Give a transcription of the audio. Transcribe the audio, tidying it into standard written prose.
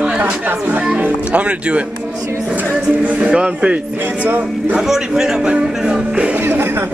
I'm gonna do it. Go on, Pete. I've already been up. I've been up.